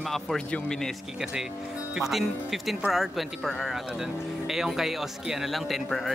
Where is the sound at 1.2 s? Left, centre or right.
Centre.